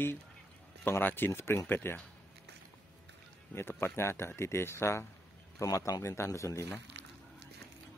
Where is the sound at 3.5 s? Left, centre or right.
Left.